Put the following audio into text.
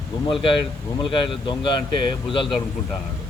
గుమ్మడికాయల దొంగ అంటే భుజాలు తడుముకుంటున్నాడు.